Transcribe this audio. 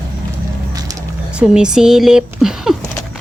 Sumisilip.